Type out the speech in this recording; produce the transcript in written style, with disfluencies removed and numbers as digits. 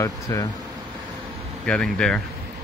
Getting there.